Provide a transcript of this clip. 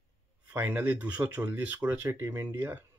Finally 240 করেছে team India.